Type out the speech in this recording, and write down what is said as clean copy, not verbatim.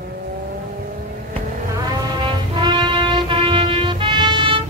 (no speech)